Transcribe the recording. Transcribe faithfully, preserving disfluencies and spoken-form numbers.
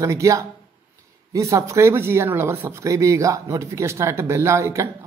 ശ്രമിക്കുക. ഇനി subscribe ചെയ്യാനുള്ളവർ subscribe ചെയ്യുക. നോട്ടിഫിക്കേഷനായിട്ട് ബെൽ ഐക്കൺ.